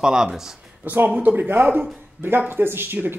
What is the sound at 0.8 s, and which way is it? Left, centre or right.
Speech, right.